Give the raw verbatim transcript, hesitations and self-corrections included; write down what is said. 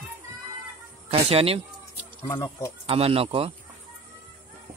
Kasih anim? Amanoko. Amanoko.